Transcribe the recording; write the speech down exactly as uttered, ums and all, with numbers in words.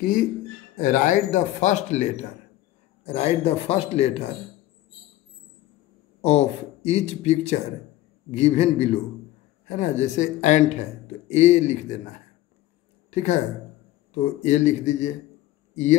कि write the first letter, write the first letter of each picture given below, है ना। जैसे एंट है तो ए लिख देना है, ठीक है, तो ए लिख दीजिए।